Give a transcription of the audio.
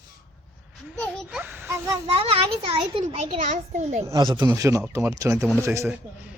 দেখি তো বাবা, আগে চালাই, তুমি বাইকের আসতেও নাই। আচ্ছা, তুমি শোনাও, তোমার শোনাইতে মনে চাইছে।